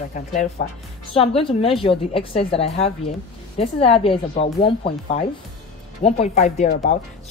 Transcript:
I can clarify. So I'm going to measure the excess that I have here. The excess I have here is about 1.5 thereabout.